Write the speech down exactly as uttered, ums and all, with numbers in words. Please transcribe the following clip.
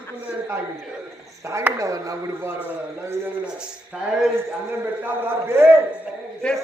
తాగిండు తాగిండవా నవ్వుడు పాడు నవ్వు నవ్వున తాగి అన్నం పెట్టాలి రా బే.